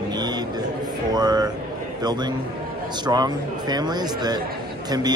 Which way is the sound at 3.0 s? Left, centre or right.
Centre.